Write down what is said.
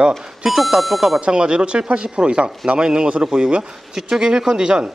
뒤쪽도 앞쪽과 마찬가지로 7, 80% 이상 남아있는 것으로 보이고요. 뒤쪽의 휠 컨디션.